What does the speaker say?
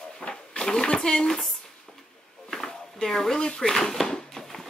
Louboutins. They're really pretty.